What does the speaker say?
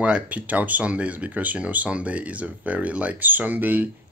Why I picked out Sunday is because, you know, Sunday is a very, like, Sunday.